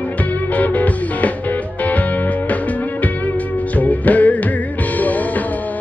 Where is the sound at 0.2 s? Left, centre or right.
Left.